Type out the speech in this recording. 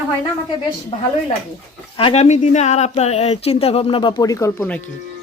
হয় না, আমাকে বেশ ভালোই লাগে। আগামী দিনে আর আপনার চিন্তা ভাবনা বা পরিকল্পনা কি?